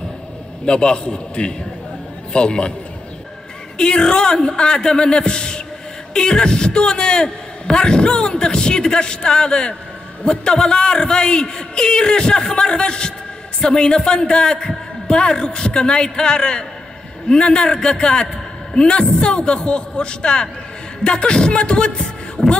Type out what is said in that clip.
Нӕ бахудти фӕлмӕн. Ирон адӕмы ныфс, Ирыстоны бӕрзонд ӕхсидгӕ стъалы, уыдтӕ уӕларвӕй Иры зӕхмӕ ӕрвыст, цӕмӕй нӕ фӕндаг барухс кӕнай тары. Нӕ нӕргӕ кад, нӕ цӕугӕ хох Къоста, дӕ хъысмӕт уыд.